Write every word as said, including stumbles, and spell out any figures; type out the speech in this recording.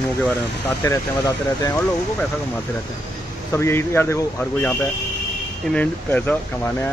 के बारे में बताते रहते हैं, बताते रहते हैं और लोगों को पैसा कमाते रहते हैं। सब यही यार देखो, हर कोई यहाँ पे इन एंड पैसा कमाने आया।